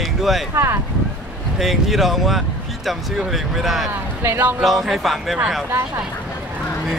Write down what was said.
ลงด้วย ค่ะ เพลงที่ร้องว่าพี่จำชื่อเพลงไม่ได้ ไหนลอง ลองให้ฟังได้ไหมครับ ได้ค่ะ เห